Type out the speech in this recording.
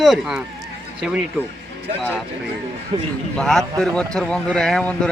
হ্যাঁ, 72। বাপরে, 72 বছর বন্ধুরা। হ্যাঁ বন্ধুরা।